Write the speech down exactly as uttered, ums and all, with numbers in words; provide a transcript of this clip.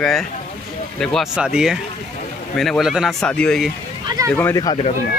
गए। देखो आज शादी है, मैंने बोला था ना आज शादी होएगी। देखो मैं दिखा दे रहा तुम्हें।